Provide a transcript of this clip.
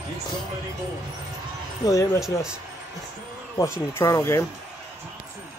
No, they didn't mention us watching the Toronto game.